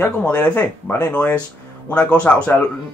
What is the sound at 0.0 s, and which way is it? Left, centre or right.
Speech, centre.